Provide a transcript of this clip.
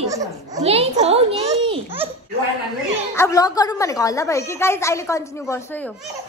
यहीँ छ हौ, यहीँ। अब भ्लग गरौँ भनेको हल्ला भयो कि गाइज, अहिले कन्टिन्यू गर्छु यो।